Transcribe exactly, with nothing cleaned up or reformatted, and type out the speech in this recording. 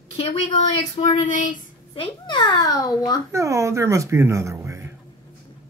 Can we go and explore today? Say no. No, there must be another way.